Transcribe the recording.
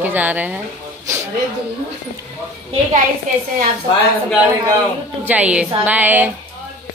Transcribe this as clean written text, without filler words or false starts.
जा रहे हैं। हे गाइस, कैसे हैं आप सब? जाइए, बाय।